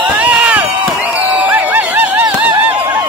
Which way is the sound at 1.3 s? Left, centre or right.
Right.